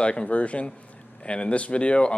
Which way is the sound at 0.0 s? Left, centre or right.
Left.